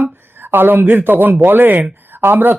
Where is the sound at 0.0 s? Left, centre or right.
Right.